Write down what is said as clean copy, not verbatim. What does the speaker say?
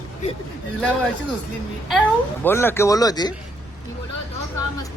हिला अशीच उचली मी. बोल ना, के बोललो होती. मी बोललो होतो का मस्त.